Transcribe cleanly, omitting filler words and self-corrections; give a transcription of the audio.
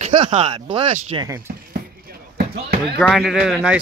God bless, James. We grinded it a nice